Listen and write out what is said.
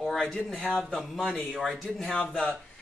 Or I didn't have the money, or I didn't have the.